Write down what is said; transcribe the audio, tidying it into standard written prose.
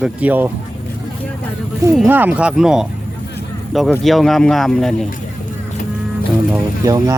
กระเจียว อู้งามคักเนาะ ดอกกระเจียวงามๆเลยนี่ ดอกกระเจียวง